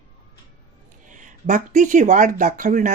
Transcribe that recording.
भक्तीची वाट दाखविणार.